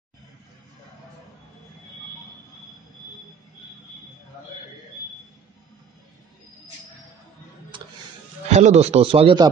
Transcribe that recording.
Hello दोस्तों, स्वागत है।